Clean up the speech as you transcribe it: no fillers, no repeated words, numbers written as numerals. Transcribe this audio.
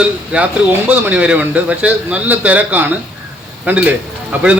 രാത്രി 9 മണി വരെ ഉണ്ട്. പക്ഷേ നല്ല തിരക്കാണ്, കണ്ടില്ലേ? അപ്പോൾ.